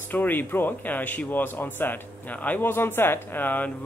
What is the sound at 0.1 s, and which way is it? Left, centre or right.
Speech, left.